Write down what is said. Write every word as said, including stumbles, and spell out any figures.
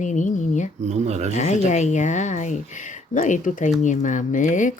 Nie, nie, nie, nie. No na razie się tak. Ajajaj. No i tutaj nie mamy.